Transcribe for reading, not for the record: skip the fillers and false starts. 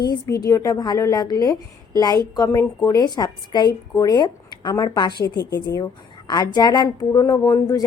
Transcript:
Please ভিডিওটা ভালো লাগলে লাইক কমেন্ট করে সাবস্ক্রাইব করে আমার পাশে থেকে যেও। আর যারা পুরনো বন্ধু।